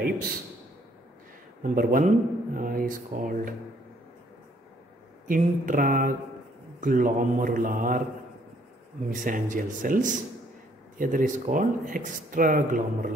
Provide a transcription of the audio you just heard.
Types. Number one is called intraglomerular mesangial cells. The other is called extraglomerular.